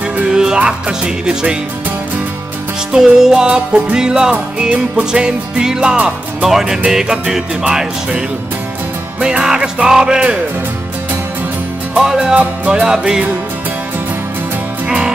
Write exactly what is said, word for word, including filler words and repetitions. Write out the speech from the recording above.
Øget aggressivitet. Store pupiller, impotent diller, nøgne nikker dybt i mig selv. Men jeg kan stoppe, holde op, når jeg vil.